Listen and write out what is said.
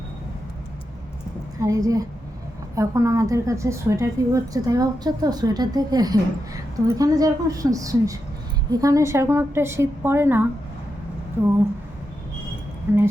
আর এই যে এখন আমাদের কাছে সোয়েটার কী হচ্ছে তাই ভাবছো তো, সোয়েটার দেখে তো এখানে যেরকম এখানে সেরকম একটা শীত পড়ে না, তো মানে।